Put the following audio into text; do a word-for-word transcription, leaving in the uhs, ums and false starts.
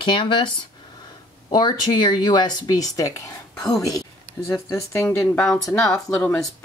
canvas or to your U S B stick. Poobie. As if this thing didn't bounce enough, Little Miss